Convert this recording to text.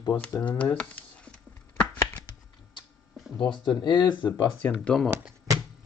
Boston in this? Boston is Sebastian Dommert.